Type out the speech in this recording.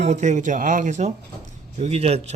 못해, 그죠? 아, 그래서 여기.